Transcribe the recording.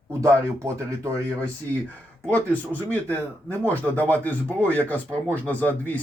Ударів по території Росії. Проти, розумієте, не можна давати зброю, яка спроможна за 2